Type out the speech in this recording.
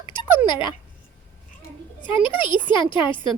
Bakacak onlara. Sen ne kadar isyankarsın.